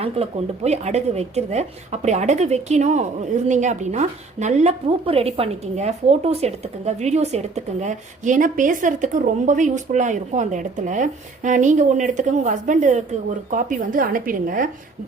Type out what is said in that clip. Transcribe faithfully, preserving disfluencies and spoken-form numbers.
பேங்க்கில் கொண்டு போய் அடகு வைக்கிறத. அப்படி அடகு வைக்கணும் இருந்தீங்க அப்படின்னா நல்ல ப்ரூஃப் ரெடி பண்ணிக்கோங்க, ஃபோட்டோஸ் எடுத்துக்கோங்க, வீடியோஸ் எடுத்துக்கோங்க. ஏன்னா பேசுறதுக்கு ரொம்பவே யூஸ்ஃபுல்லாக இருக்கும் அந்த இடத்துல. நீங்கள் ஒன்று எடுத்துக்கோங்க, உங்கள் ஹஸ்பண்டுக்கு ஒரு காப்பி வந்து அனுப்பிடுங்க.